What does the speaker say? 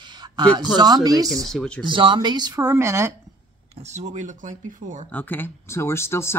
Get close so they can see what your face is. Zombies for a minute. This is what we looked like before. Okay, so we're still